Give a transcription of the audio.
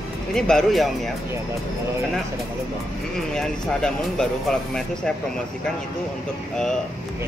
Ini baru ya Om ya? Iya baru. Kalau karena yang di baru. Yang di Sadamalun baru. Kalau kemarin itu saya promosikan itu untuk